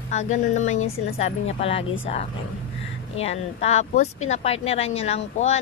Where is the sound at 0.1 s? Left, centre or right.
Left.